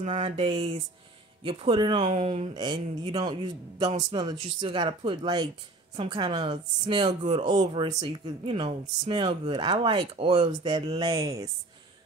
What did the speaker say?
Nowadays, you put it on and you don't smell it. You still got to put like some kind of smell good over it so you could, you know, smell good. I like oils that last.